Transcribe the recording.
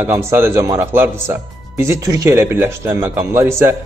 Məqam sadəcə maraqlardırsa, bizi Türkiyə ilə birləşdirən məqamlar isə